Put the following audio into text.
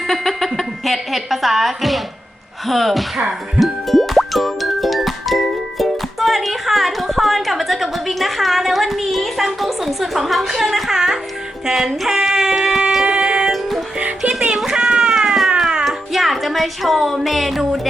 เห็ดเห็ดภาษากะเหรี่ยงเฮอ ค่ะ สวัสดีค่ะทุกคนกลับมาเจอกับบุ๊กบิ๊กนะคะ และวันนี้ซังกงสูงสุดของห้องเครื่องนะคะแทนแทนพี่ติ๋มค่ะ อยากจะมาโชว์เมนูเ